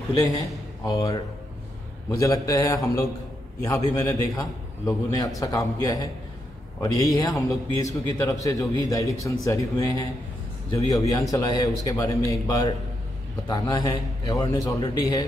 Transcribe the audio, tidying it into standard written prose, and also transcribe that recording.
खुले हैं और मुझे लगता है हम लोग यहाँ भी मैंने देखा लोगों ने अच्छा काम किया है और यही है, हम लोग PSQ की तरफ से जो भी डायरेक्शन जारी हुए हैं, जो भी अभियान चला है, उसके बारे में एक बार बताना है। अवेयरनेस ऑलरेडी है।